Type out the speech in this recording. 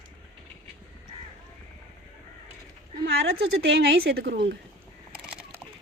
நம்ம அரைச்சி வச்ச தேங்காயும் சேர்த்துக்குருவோங்க.